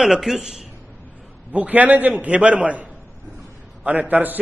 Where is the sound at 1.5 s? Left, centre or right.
Right.